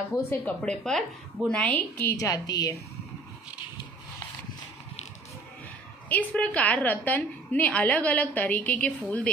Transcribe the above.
धागों से कपड़े पर बुनाई की जाती है। इस प्रकार रतन ने अलग अलग तरीके के फूल।